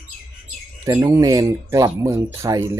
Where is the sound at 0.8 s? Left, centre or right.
Centre.